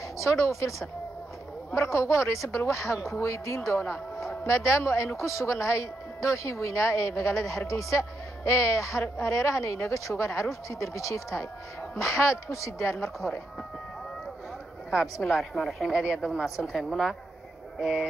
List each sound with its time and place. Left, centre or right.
0.2 s a woman's voice: left
15.2 s a woman's voice: centre
15.9 s speech: centre
16.2 s a woman's voice: centre